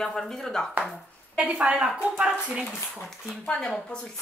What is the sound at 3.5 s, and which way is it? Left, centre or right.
Speech, centre.